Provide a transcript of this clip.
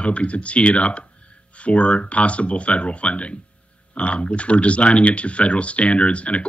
Hoping to tee it up for possible federal funding, which we're designing it to federal standards and.